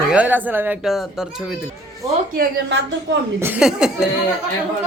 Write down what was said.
ওই রাসেল, আমি একটা তোর ছবি তুলি। ও কি একজন মাধ্যম কম নিবি। এখন।